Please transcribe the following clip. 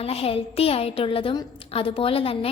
നല്ല ഹെൽത്തി ആയിട്ടുള്ളതും അതുപോലെ തന്നെ.